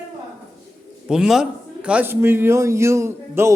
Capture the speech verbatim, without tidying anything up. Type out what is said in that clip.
Bunlar kaç milyon yılda?